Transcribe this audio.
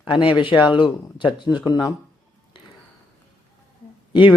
అనే విషయాలు చర్చించుకున్నాం. ఈ.